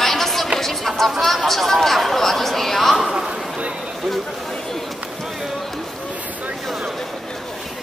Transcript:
마이너스 94.3 시상대 앞으로 와주세요.